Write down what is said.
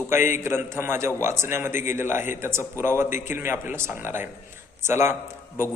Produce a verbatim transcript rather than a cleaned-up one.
काही ग्रंथ माझ्या वाचण्यामध्ये गेलेला आहे, त्याचा पुरावा देखील मी आपल्याला सांगणार आहे. चला बघू.